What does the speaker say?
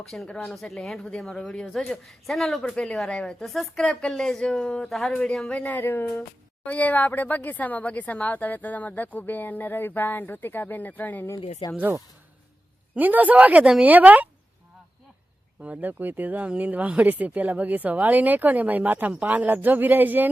Unboxing કરવાનું છે, એટલે એન્ડ સુધી અમારો વિડીયો જોજો. ચેનલ ઉપર પહેલી વાર આવ્યા હોય તો સબસ્ક્રાઇબ કરી લેજો. તો સારું, વિડીયો બનાવ્યો. એવા આપણે બગીચામાં આવતા હોય તો તમારા દકુબેન ને રવિભાઈ ને ઋતિકાબેન ને ત્રણે નીંદે છે. આમ જોવો, નીંદો છો કે તમે? હે ભાઈ, અમારે દકુ તે જો આમ નીંદવા મળી છે. પેલા બગીચો વાળી નાખ્યો ને એમાં માથામાં પાંદડા જો ભીરાય છે.